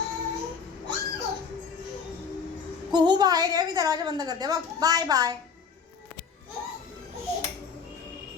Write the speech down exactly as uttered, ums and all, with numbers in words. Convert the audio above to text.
कुहू, बाहेर ये, मी दरवाजा बंद करते. बघ, बाय बाय.